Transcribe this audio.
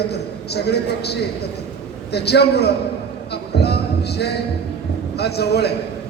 एकत्र, सगळे पक्ष एकत्र, त्याच्यामुळं आपला विजय हा जवळ आहे.